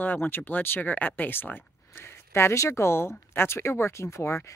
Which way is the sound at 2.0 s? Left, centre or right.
Left.